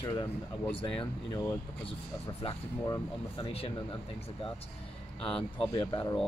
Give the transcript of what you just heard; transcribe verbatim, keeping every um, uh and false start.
Than I was then, you know, because I've, I've reflected more on, on my finishing and, and things like that, and probably a better.